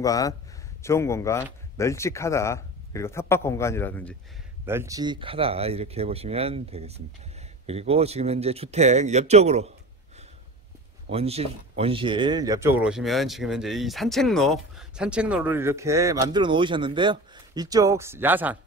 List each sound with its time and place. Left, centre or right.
0.0 s speech: centre
4.6 s speech: centre
11.1 s speech: right; by 18.6 s centre